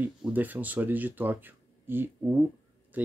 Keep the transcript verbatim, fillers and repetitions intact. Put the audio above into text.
O Defensores de Tóquio e o.